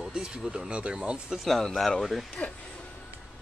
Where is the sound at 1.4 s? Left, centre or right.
Centre.